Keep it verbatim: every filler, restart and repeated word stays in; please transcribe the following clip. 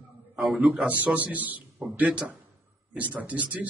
And we looked at sources of data in statistics.